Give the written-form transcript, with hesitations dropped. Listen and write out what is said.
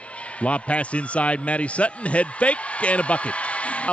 Lob pass inside Maddie Sutton, head fake, and a bucket.